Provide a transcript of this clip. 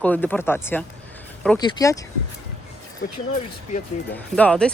Коли депортація? Років 5? Починають з 5, да. Да, десь.